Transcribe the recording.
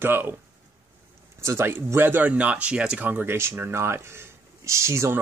Go. So it's like, whether or not she has a congregation or not, she's on